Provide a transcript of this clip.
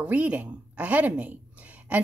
Reading ahead of me. And